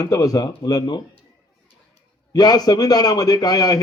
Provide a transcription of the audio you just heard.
शांत बसा मुलांनो. या संविधानामध्ये काय आहे?